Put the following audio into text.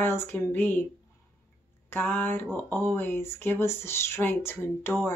Can be, God will always give us the strength to endure.